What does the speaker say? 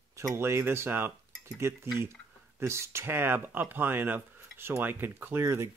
to lay this out to get this tab up high enough so I could clear the